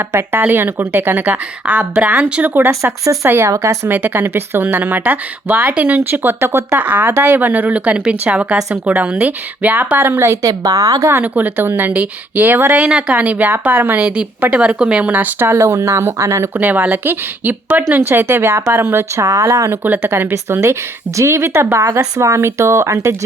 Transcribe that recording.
పెట్టాలి అనుకుంటే కనుక ఆ బ్రాంచులు కూడా సక్సెస్ అయ్యే అవకాశం అయితే కనిపిస్తూ ఉందన్నమాట. వాటి నుంచి కొత్త కొత్త ఆదాయ వనరులు కనిపించే అవకాశం కూడా ఉంది. వ్యాపారంలో అయితే బాగా అనుకూలత ఉందండి. ఎవరైనా కానీ వ్యాపారం అనేది ఇప్పటి వరకు మేము నష్టాల్లో ఉన్నాము అని అనుకునే వాళ్ళకి ఇప్పటి నుంచి అయితే వ్యాపారంలో చాలా అనుకూలత కనిపిస్తుంది. జీవిత భాగస్వామితో అంటే.